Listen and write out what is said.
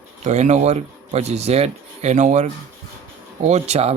તો એનો વર્ગ, પછી ઝેડ એનો વર્ગ ઓછા.